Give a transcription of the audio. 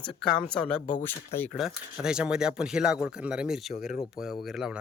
काम चालू आहे, बघू शकता इकडं. आता ह्याच्यामध्ये आपण हे लागवड करणार आहे, मिरची वगैरे रोपं वगैरे लावणार.